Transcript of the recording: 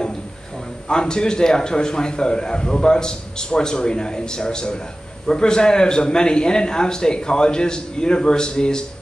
On Tuesday, October 23rd at Robarts Sports Arena in Sarasota. Representatives of many in and out-of-state colleges, universities,